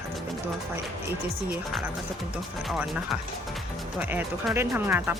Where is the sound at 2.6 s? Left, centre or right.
Centre.